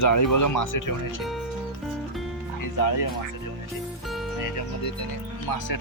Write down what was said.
जाळी बघा मासे ठेवण्याची. ही जाळी आहे मासे ठेवण्याची आणि याच्यामध्ये त्याने मासे.